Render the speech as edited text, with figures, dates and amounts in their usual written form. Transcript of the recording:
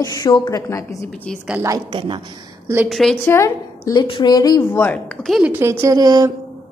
शौक रखना किसी भी चीज़ का, लाइक करना। Literature, literary work. Okay, literature।